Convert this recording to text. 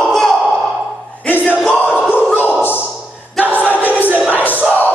God is the God who knows. That's why David said, "My soul."